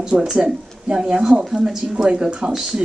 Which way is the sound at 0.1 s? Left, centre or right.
Right.